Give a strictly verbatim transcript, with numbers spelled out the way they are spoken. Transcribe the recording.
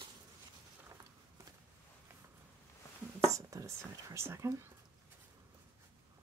Let's set that aside for a second.